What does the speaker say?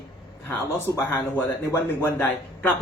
หาอัลลอฮฺซุบฮานะฮูวะตะอาลาในวันหนึ่งวันใดกลับ